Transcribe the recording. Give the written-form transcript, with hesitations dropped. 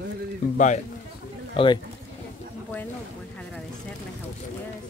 Vaya. Ok. Bueno, pues agradecerles a ustedes.